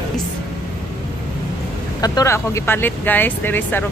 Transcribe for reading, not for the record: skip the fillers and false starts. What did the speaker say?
Katura ako gipalit guys diri sa.